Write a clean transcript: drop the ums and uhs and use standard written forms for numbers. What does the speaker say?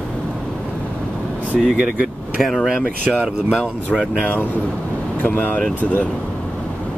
See, you get a good panoramic shot of the mountains right now. Come out into the